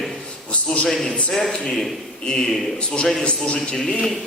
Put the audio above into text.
В служении церкви и в служении служителей.